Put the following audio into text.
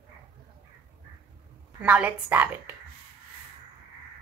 Now let's dab it.